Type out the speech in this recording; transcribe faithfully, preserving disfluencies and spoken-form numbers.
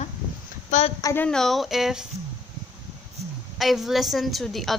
But I don't know if I've listened to the other.